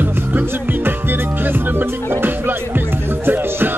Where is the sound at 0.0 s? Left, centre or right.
Right.